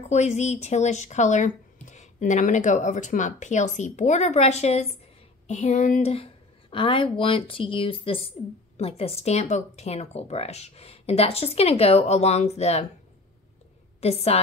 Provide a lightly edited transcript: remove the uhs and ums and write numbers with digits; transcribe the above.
Turquoisey, tealish color. And then I'm gonna go over to my PLC border brushes, and I want to use this, like the Stamp Botanical brush. And that's just gonna go along the side.